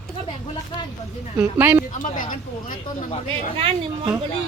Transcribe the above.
ก็แบ่งคนละก้านก่อนสินะ ไม่ เอามาแบ่งกันปลูกนะต้นมันเบอรี่ ก้านนี่มอนเบอรี่